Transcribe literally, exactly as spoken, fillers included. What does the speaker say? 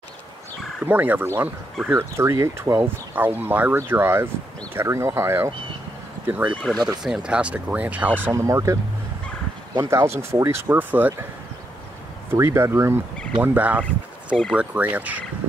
Good morning, everyone. We're here at thirty-eight twelve Almira Drive in Kettering, Ohio, getting ready to put another fantastic ranch house on the market. one thousand forty square foot, three bedroom, one bath, full brick ranch.